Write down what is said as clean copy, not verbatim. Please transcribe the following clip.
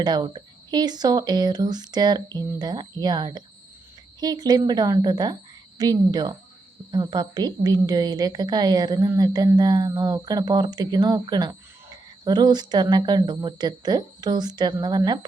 Out. He saw a rooster in the yard. He climbed on to the window. Puppy വിൻഡോയിലൊക്കെ കയറി നിന്നിട്ട് എന്താ നോക്കണ്, പുറത്തേക്ക് നോക്കണ്. റൂസ്റ്ററിനെ കണ്ടു മുറ്റത്ത്. റൂസ്റ്റർ എന്ന് പറഞ്ഞാൽ.